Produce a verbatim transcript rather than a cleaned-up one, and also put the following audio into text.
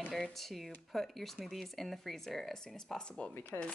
To put your smoothies in the freezer as soon as possible because